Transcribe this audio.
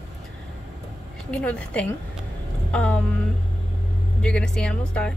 You know the thing. You're gonna see animals die.